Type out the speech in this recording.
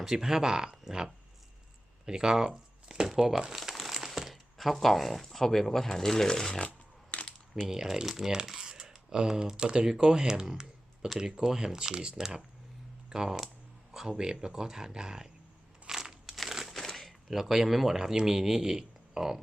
35 บาทนะครับ อันนี้ก็เป็นพวกแบบ ข้าวกล่องเข้าเวฟแล้วก็ทานได้เลยนะครับ มีอะไรอีกเนี่ย Puerto Rico ham Puerto Rico ham cheese นะครับ ก็เข้าเวฟแล้วก็ทานได้ แล้วก็ยังไม่หมดนะครับ ยังมีนี่อีกอ๋อ